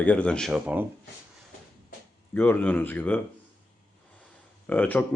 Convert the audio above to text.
Geriden şey yapalım. Gördüğünüz gibi. Çok.